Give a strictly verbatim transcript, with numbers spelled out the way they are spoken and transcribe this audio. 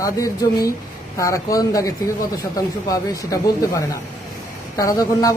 তাদের জমি তারা কোন দাগে থেকে কত শতাংশ পাবে সেটা বলতে পারে না। তারা যখন না।